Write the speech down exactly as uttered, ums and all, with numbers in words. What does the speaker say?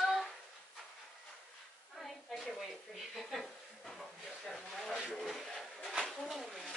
Hi. I can wait for you.